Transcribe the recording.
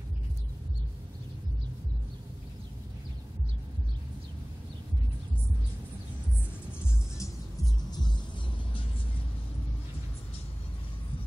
(no speech)